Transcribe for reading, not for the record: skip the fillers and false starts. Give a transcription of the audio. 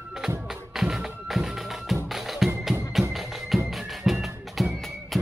(no speech)